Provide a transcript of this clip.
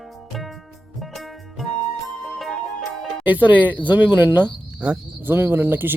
এই চরে জমি বুনেন না? হ্যাঁ? জমি বুনেন না, কৃষি?